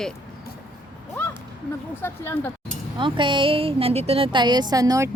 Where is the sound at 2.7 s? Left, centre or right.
Centre.